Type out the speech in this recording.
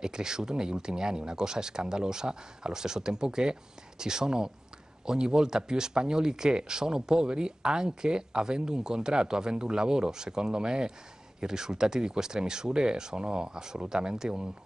È cresciuto negli ultimi anni, una cosa scandalosa, allo stesso tempo che ci sono ogni volta più spagnoli che sono poveri anche avendo un contratto, avendo un lavoro. Secondo me i risultati di queste misure sono assolutamente un